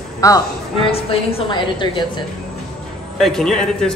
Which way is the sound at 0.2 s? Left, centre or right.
Centre.